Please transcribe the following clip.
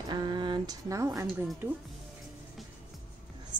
And now I'm going to